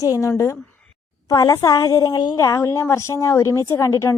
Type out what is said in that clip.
ചെയ്യുന്നുണ്ട്. പല സാഹചര്യങ്ങളിലും രാഹുലിനെ വർഷം ഞാൻ ഒരുമിച്ച് കണ്ടിട്ടുണ്ട്.